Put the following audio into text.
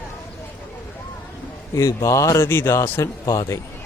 இது பாரதிதாசன் பாதை.